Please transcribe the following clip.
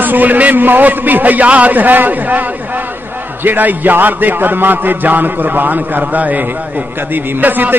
रसूल में मौत भी हयात है। जेड़ा यार दे कदमां ते जान कुर्बान करदा है, वो कदी भी। असी।